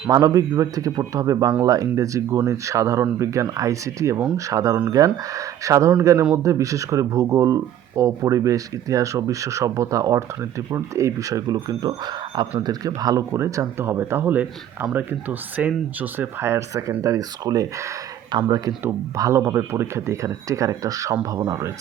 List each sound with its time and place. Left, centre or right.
0.1 s speech: right
17.0 s speech: right
19.1 s speech: right